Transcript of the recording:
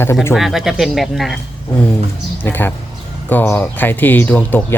ท่านผู้ชม ส่วนมากก็จะเป็นแบบนั้น อืมนะครับ ก็ใครที่ดวงตก